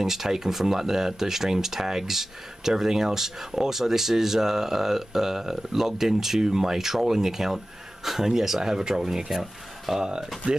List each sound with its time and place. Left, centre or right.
0.0 s speech: centre
9.3 s speech: centre
9.9 s speech: centre